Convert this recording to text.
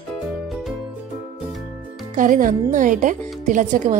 കറി നന്നായിട്ട് തിളച്ചൊക്കെ.